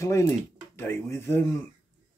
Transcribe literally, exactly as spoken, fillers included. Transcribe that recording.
Ukulele day with um,